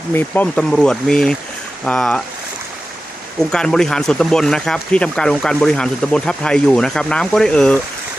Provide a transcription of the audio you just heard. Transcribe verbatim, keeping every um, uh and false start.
มีป้อมตำรวจมีอา องค์การบริหารส่วนตำบลนะครับ ที่ทำการองค์การบริหารส่วนตำบลทับไทยอยู่นะครับ น้ำก็ได้เอ่อ